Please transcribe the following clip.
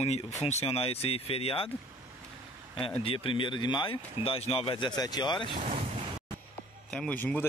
funcionar esse feriado, dia 1º de maio, das 9 às 17 horas. Temos mudas.